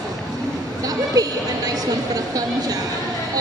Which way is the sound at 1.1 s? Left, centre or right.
Right.